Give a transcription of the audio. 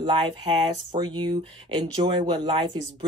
Life has for you. Enjoy what life is